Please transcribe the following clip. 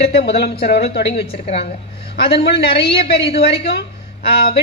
முதலமைச்சர் அவர்கள் தொடங்கி வச்சிருக்கிறாங்க. அதன் மூலம் நிறைய பேர் இது வரைக்கும்.